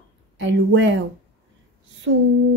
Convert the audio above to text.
الواو.